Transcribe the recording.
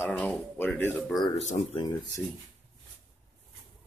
I don't know what it is, a bird or something. Let's see.